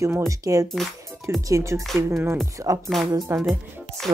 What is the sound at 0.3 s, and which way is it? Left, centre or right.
Speech, right.